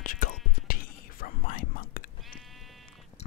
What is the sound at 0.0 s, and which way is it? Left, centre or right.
Whispering, left.